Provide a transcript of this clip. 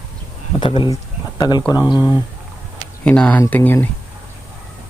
Matagal, matagal ko nang hinahunting yun eh.